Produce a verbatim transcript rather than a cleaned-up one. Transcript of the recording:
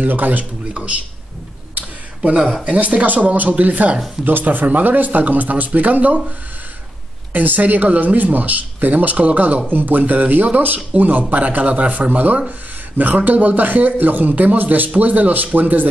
Locales públicos. Pues nada, en este caso vamos a utilizar dos transformadores, tal como estaba explicando. En serie con los mismos tenemos colocado un puente de diodos, uno para cada transformador. Mejor que el voltaje lo juntemos después de los puentes de